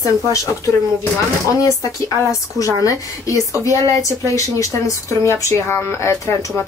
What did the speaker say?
Ten płaszcz, o którym mówiłam, on jest taki ala skórzany i jest o wiele cieplejszy niż ten, z którym ja przyjechałam, trenczu. Ma